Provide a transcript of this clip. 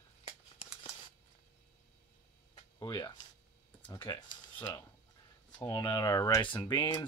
Oh yeah. Okay, so pulling out our rice and beans.